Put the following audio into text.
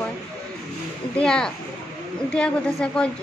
দিয়া দিয়া কইতেছে।